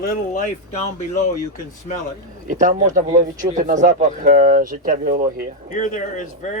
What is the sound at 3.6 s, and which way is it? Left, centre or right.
Speech, right.